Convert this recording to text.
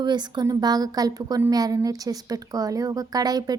వేసుకొని బాగా కలుపుకొని మ్యారినేట్ చేసి పెట్టుకోవాలి. ఒక కడాయి.